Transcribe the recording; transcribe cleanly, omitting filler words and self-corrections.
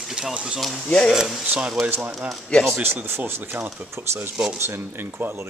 The calipers on, sideways like that. Yes. And obviously the force of the caliper puts those bolts in quite a lot of